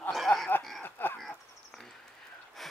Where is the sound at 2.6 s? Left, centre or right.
Centre.